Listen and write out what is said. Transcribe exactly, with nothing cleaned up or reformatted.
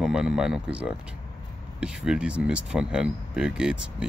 Mal meine Meinung gesagt. Ich will diesen Mist von Herrn Bill Gates nicht.